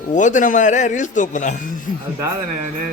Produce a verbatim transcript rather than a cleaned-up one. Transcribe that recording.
ಓದುನ ಮಾರೆ, ರೀಲ್ಸ್ ತೋಪುನ. ದಾದನೆ.